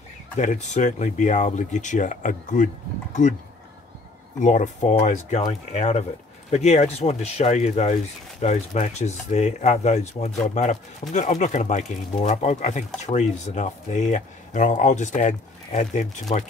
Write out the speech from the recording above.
That'd certainly be able to get you a good lot of fires going out of it. But yeah, I just wanted to show you those matches there, those ones I've made up. I'm not going to make any more up. I think 3 is enough there, and I'll just add them to my